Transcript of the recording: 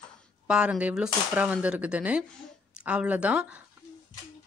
பாருங்கள் எவ்வளோ சூப்பராக வந்துருக்குதுன்னு. அவ்வளோதான்.